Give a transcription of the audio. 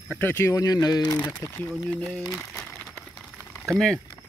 I touch you on your nose. I touch you on your nose. Come here.